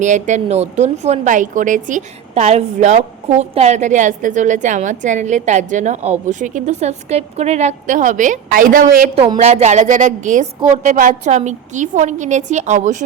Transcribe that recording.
আমি একটা নতুন ফোন বাই করেছি, তার ভ্লগ খুব তাড়াতাড়ি আসতে চলেছে আমার চ্যানেলে, তার জন্য অবশ্যই কিন্তু সাবস্ক্রাইব করে রাখতে হবে। By the way, তোমরা যারা যারা গেস করতে পারছো আমি কি ফোন কিনেছি, অবশ্যই।